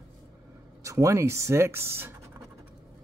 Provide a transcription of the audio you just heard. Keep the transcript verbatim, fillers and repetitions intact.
twenty-six.